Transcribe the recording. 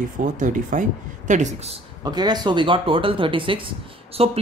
34, 35, 36. Okay guys, so we got total 36. So